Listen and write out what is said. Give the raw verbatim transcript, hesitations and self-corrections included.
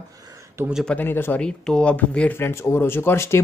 तो मुझे पता नहीं था, सॉरी। तो अब wait friends over हो चुका और स्टेबल।